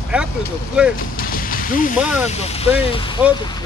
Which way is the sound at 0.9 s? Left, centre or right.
Left.